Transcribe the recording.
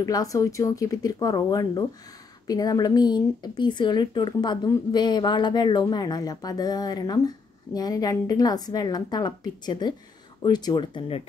Glass ഒഴിച്ച് നോക്കിയപ്പോൾ ഇത്തിരി കുറവ് കണ്ടു. പിന്നെ നമ്മൾ മീൻ പീസുകൾ ഇട്ട് കൊടുക്കുമ്പോൾ അതും വേവാനുള്ള വെള്ളവും വേണമല്ലോ. അപ്പോൾ അത് കാരണം ഞാൻ 2 ഗ്ലാസ് വെള്ളം തിളപ്പിച്ചത് ഒഴിച്ചു കൊടുത്തിട്ടുണ്ട് കേട്ടോ.